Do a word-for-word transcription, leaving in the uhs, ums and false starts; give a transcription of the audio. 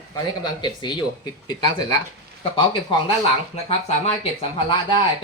ตอนนี้กำลังเก็บสีอยู่ติดติดตั้งเสร็จแล้ว กระเป๋าเก็บของด้านหลังนะครับ สามารถเก็บสัมภาระได้